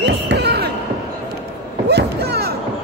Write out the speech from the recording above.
Устань! Устань!